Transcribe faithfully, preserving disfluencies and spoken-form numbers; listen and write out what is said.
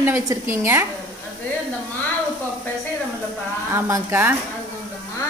என்ன வச்சுருக்கீங்க? அது இந்த மாவு இப்போ பிசைகிறோம்லப்பா. ஆமாங்க்கா. அது அந்த.